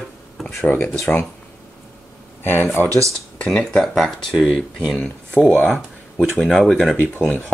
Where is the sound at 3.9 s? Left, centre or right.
Centre.